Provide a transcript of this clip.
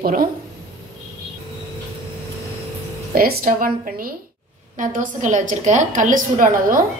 போகிறோம். இப்போ stove on பண்ணி நான் தோசைக்கல்லை வச்சுருக்கேன். கல் சூடானதும்.